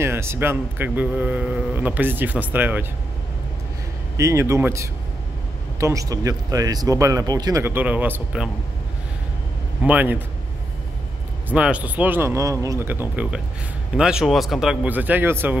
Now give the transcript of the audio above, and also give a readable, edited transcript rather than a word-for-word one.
Себя как бы на позитив настраивать и не думать о том, что где-то есть глобальная паутина, которая вас вот прям манит. Знаю, что сложно, но нужно к этому привыкать. Иначе у вас контракт будет затягиваться, вы